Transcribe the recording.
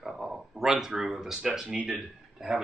run through of the steps needed to have